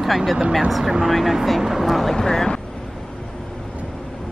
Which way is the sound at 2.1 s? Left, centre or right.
Centre.